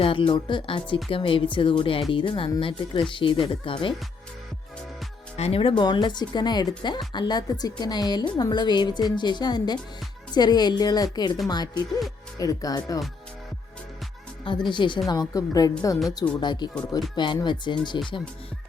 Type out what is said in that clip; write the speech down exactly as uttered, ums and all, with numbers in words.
ജാറിലോട്ട് ആ ചിക്കൻ വേവിച്ചത് കൂടി ആഡ് ചെയ്ത് നന്നായിട്ട് ക്രഷ് ചെയ്തെടുക്കാവേ. ഞാനിവിടെ ബോൺലെസ് ചിക്കനാണ് എടുത്ത. അല്ലാത്ത ചിക്കനായാലും നമ്മൾ വേവിച്ചതിന് ശേഷം അതിന്റെ ചെറിയ എല്ലുകളൊക്കെ എടുത്ത് മാറ്റിയിട്ട് എടുക്കാം കേട്ടോ. അതിനുശേഷം നമുക്ക് ബ്രെഡ് ഒന്ന് ചൂടാക്കി കൊടുക്കാം. ഒരു പാൻ വെച്ചതിന് ശേഷം.